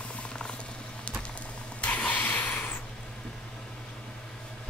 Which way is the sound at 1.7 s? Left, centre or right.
Left.